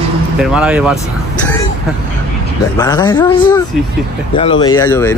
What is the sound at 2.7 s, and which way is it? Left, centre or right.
Speech, centre.